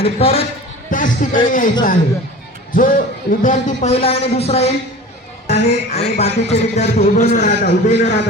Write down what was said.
आणि परत त्याच ठिकाणी यायचं आहे. जो विद्यार्थी पहिला आणि दुसरा येईल आहे आणि बाकीचे विद्यार्थी उभे न राहता.